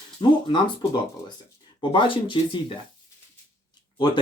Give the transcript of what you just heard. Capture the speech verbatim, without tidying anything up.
Ну, нам сподобалося. Побачимо, чи зійде.